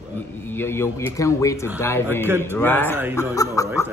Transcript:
You can't wait to dive in, right? Yes, I know, right?